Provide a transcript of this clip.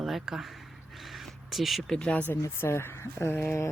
Лелека. Ті, що підв'язані, це.